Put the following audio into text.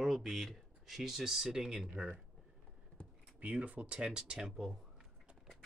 Coral Bead, she's just sitting in her beautiful tent temple.